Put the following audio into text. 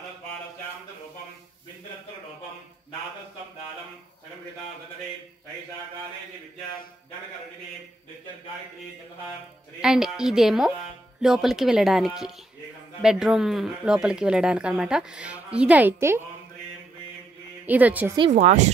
And ఇదేమో లోపలికి వెళ్ళడానికి, బెడ్రూమ్ లోపలికి వెళ్ళడానికి అనమాట. ఇది వచ్చేసి వాష్.